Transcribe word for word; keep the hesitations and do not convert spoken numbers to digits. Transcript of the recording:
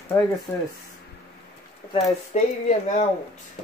Pegasus. The stadium out.